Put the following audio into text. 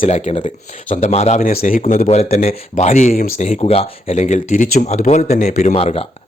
മനസ്സിലാക്കേണ്ടത്. സ്വന്തം മാതാവിനെ സ്നേഹിക്കുന്നത് പോലെ തന്നെ ഭാര്യയെയും സ്നേഹിക്കുക, അല്ലെങ്കിൽ തിരിച്ചും അതുപോലെ തന്നെ പെരുമാറുക.